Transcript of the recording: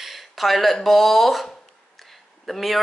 Toilet bowl, the mirror.